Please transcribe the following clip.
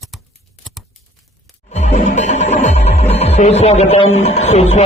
सुस्वागतम.